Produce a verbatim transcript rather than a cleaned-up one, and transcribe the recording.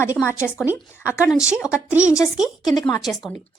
మధ్యకి మార్క్ చేసుకుని అక్కడ నుంచి ఒక త్రీ ఇంచెస్కి కిందకి మార్క్ చేసుకోండి.